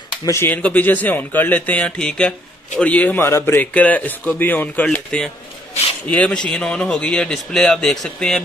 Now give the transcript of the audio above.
Machine को पीछे से ऑन कर लेते हैं, ठीक है। और ये हमारा ब्रेकर है, इसको भी ऑन कर लेते हैं। ये मशीन ऑन हो गई है, डिस्प्ले आप देख सकते हैं।